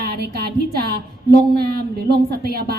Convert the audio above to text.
ในการที่จะลงนามหรือลงสัตยาบัน